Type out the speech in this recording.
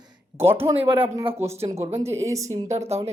গঠন। এবারে আপনারা কোশ্চেন করবেন যে এই সিমটার তাহলে